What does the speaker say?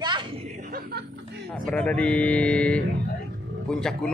Berada di puncak gunung.